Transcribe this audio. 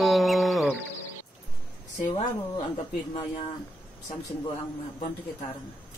Sewaro angga Pirmaya Samsung Bohangma bontuke tarang.